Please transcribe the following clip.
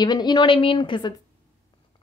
Even, you know what I mean? Because it's